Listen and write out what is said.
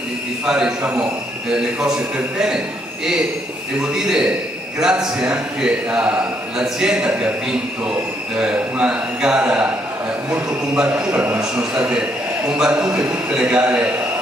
Di fare, diciamo, le cose per bene e devo dire grazie anche all'azienda che ha vinto una gara molto combattuta, come sono state combattute tutte le gare.